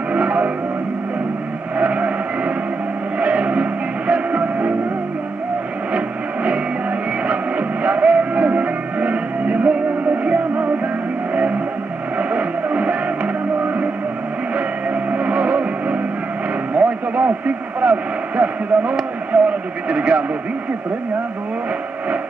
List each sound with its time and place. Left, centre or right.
0.1 s music: right
1.8 s vehicle: right
4.1 s music: right
5.9 s a sound: right
7.8 s music: right
12.2 s music: right
15.0 s music: right
16.7 s vehicle: right
17.7 s a sound: right
19.3 s radio: right
19.9 s a sound: right